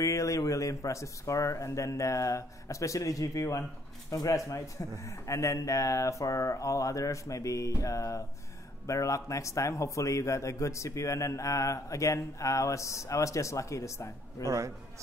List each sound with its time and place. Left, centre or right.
0.0 s a man's voice: left
14.4 s a man's voice: right